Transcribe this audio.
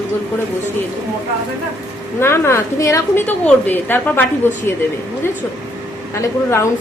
গোল করে বসিয়ে দেবে। মোটা হবে না? না না, তুমি এরকমই তো করবে, তারপর বাটি বসিয়ে দেবে, বুঝেছো? তাহলে পুরো রাউন্ড।